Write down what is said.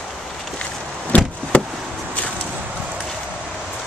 (no speech)